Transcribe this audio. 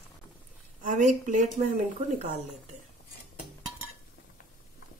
अब एक प्लेट में हम इनको निकाल लेते हैं।